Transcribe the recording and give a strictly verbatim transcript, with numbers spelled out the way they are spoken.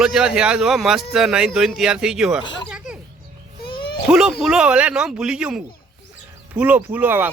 જેવા થયા જો, મસ્ત નાઈ ધોઈને તૈયાર થઈ ગયો હોય. ફૂલો ફૂલો, ભલે નામ ભૂલી ગયો હું. ફૂલો ફૂલો આવા.